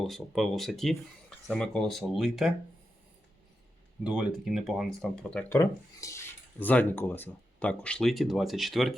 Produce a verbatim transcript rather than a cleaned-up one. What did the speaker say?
Колесо по висоті, саме колесо лите. Доволі таки непоганий стан протектора. Задні колеса також литі, двадцять чотири.